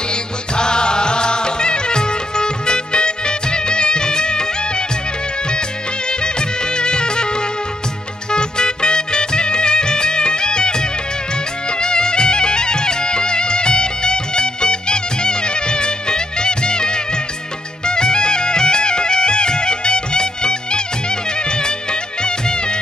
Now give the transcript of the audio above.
ଗୁଥା।